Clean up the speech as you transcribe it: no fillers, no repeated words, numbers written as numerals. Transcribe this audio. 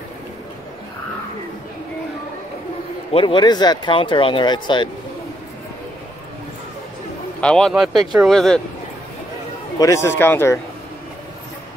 What is that counter on the right side? I want my picture with it. What is this counter?